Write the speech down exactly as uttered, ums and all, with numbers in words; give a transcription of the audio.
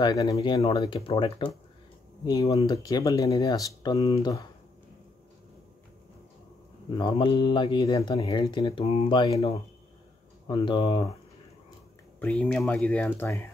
ಇದೆ ನಿಮಗೆ ನೋಡೋದಕ್ಕೆ ಪ್ರಾಡಕ್ಟು. ಈ ಒಂದು ಕೇಬಲ್ ಏನಿದೆ ಅಷ್ಟೊಂದು ನಾರ್ಮಲ್ಲಾಗಿ ಇದೆ ಅಂತಲೇ ಹೇಳ್ತೀನಿ. ತುಂಬ ಏನು ಒಂದು ಪ್ರೀಮಿಯಮ್ ಆಗಿದೆ ಅಂತ.